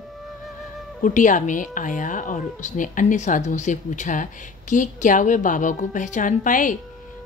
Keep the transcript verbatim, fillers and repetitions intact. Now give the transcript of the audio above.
कुटिया में आया और उसने अन्य साधुओं से पूछा कि क्या वे बाबा को पहचान पाए।